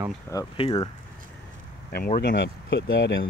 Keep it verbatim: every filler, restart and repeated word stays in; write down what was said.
Up here, and we're gonna put that in.